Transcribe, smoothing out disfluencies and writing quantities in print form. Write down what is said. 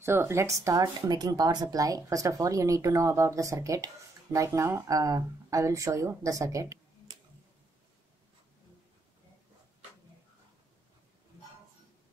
So let's start making power supply. First of all, you need to know about the circuit. Right now I will show you the circuit.